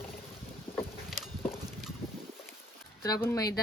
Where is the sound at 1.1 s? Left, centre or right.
Centre.